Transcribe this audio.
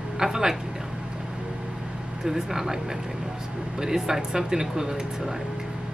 I feel like you don't, because it's not like nothing noticeable, but it's like something equivalent to like